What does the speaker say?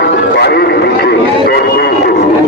বারের দিকে দর্পণ করুন।